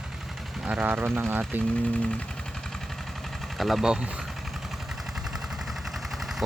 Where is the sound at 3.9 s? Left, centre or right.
Centre.